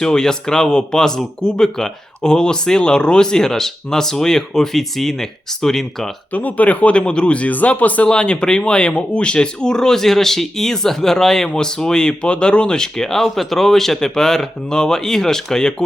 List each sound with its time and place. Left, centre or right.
0.0 s speech: centre
6.3 s speech: left
7.0 s speech: left
7.4 s speech: left
8.0 s speech: left